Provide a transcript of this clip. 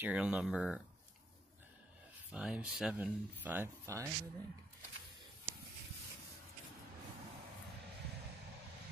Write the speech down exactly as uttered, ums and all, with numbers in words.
Serial number five seven five five, I think.